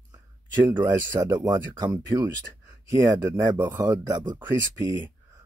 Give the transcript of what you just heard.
Childress was confused. He had never heard of crispy.